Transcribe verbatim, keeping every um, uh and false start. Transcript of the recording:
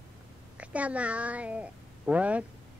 كتمع. وين؟